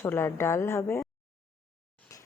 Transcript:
ছোলার ডাল হবে।